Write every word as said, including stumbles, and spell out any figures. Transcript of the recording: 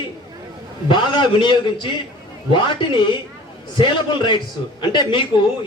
బాగా వినియోగించి వాటిని సేలబుల్ రైట్స్ అంటే మీకు.